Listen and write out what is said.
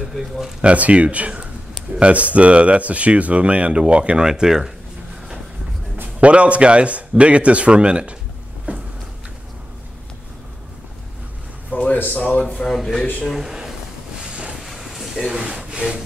That's huge. That's the shoes of a man to walk in right there. What else, guys? Dig at this for a minute. If I lay a solid foundation in